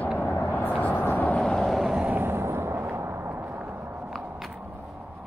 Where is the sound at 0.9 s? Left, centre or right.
Left.